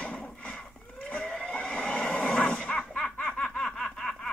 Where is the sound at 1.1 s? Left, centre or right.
Left.